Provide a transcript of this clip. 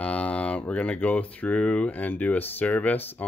We're gonna go through and do a service